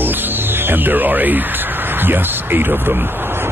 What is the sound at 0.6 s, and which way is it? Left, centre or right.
Speech, right.